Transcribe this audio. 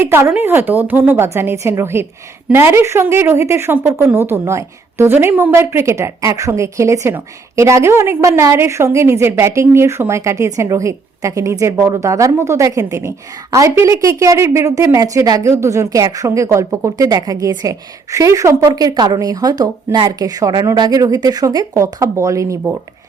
কারণেই হয়তো ধন্যবাদ জানিয়েছেন রোহিত। নায়ারের সঙ্গে রোহিতের সম্পর্ক নতুন নয়, দুজনেই মুম্বাইয়ের ক্রিকেটার, একসঙ্গে খেলেছেনও। এর আগেও অনেকবার নায়ারের সঙ্গে নিজের ব্যাটিং নিয়ে সময় কাটিয়েছেন রোহিত। তাকে নিজের বড় দাদার মতো দেখেন তিনি। আইপিএলে কেকেআরের বিরুদ্ধে ম্যাচের আগেও দুজনকে একসঙ্গে গল্প করতে দেখা গিয়েছে। সেই সম্পর্কের কারণেই হয়তো নায়ারকে সরানোর আগে রোহিতের সঙ্গে কথা বলেনি বোর্ড।